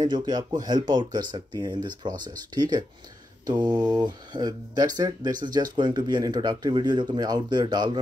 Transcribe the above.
जो कि आपको हेल्प आउट कर सकती हैं in this process, ठीक है। तो that's it, this is just going to be an introductory video जो कि मैं आउट there डाल रहा।